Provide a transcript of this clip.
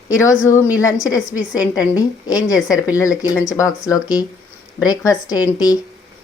ఈరోజు మీ lunch recipes ఏంటండి? ఏం చేశారు పిల్లలకి లంచ్ బాక్స్లోకి? బ్రేక్ఫాస్ట్ ఏంటి?